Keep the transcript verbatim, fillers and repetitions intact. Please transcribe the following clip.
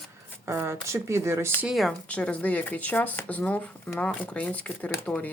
Е, Чи піде Росія через деякий час знов на українські території?